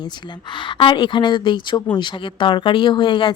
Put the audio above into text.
নিয়েছিলাম। আর এখানে তো দেখছো পুঁই শাকের তরকারিও হয়ে গেছে।